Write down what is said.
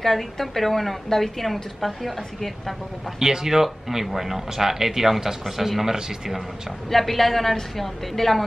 Adicto, pero bueno, David tiene mucho espacio, así que tampoco pasa nada. Y he sido muy bueno, o sea, he tirado muchas cosas, no me he resistido mucho. La pila de donar es gigante. De la